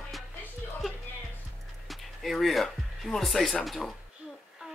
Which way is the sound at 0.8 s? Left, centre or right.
Centre.